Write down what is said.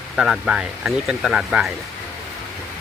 ตลาดบ่าย อันนี้เป็นตลาดบ่ายนะ